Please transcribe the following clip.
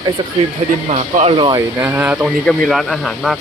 ไอศครีมไทยเดนมาร์กก็อร่อยนะฮะ ตรงนี้ก็มีร้านอาหารมาก